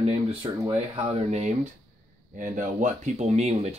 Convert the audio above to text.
Named a certain way, how they're named, and what people mean when they